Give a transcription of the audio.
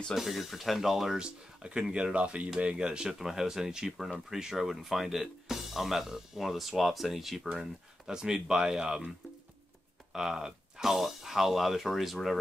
So I figured for $10, I couldn't get it off of eBay and get it shipped to my house any cheaper, and I'm pretty sure I wouldn't find it at one of the swaps any cheaper. And that's made by HAL Laboratories or whatever.